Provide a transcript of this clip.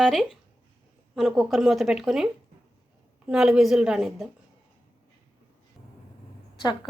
మనం కుక్కర్ మూత పెట్టుకొని 4 విజిల్ రానిద్దాం. చక్కగా.